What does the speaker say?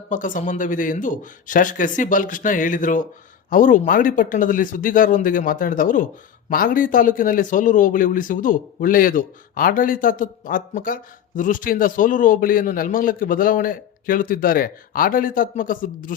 ಸಂಬಂಧವಿದೆ ಎಂದು ಶಾಸಕ ಎಸ್.ಸಿ. ಬಾಲಕೃಷ್ಣ ಹೇಳಿದರು. ಅವರು ಮಾಗಡಿ ಪಟ್ಟಣದಲ್ಲಿ ಸುದ್ದಿಗಾರರೊಂದಿಗೆ ಮಾತನಾಡಿದ ಅವರು, ಮಾಗಡಿ ತಾಲೂಕಿನಲ್ಲಿ ಸೋಲೂರು ಹೋಬಳಿ ಉಳಿಸುವುದು ಒಳ್ಳೆಯದು. ಆಡಳಿತಾತ್ಮಕ ದೃಷ್ಟಿಯಿಂದ ಸೋಲೂರು ಹೋಬಳಿಯನ್ನು ನೆಲಮಂಗಲಕ್ಕೆ ಬದಲಾವಣೆ ಕೇಳುತ್ತಿದ್ದಾರೆ. ಆಡಳಿತಾತ್ಮಕ.